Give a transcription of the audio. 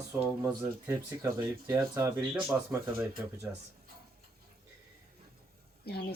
Olmazı tepsi kadayıf, diğer tabiriyle basma kadayıf yapacağız. Yani.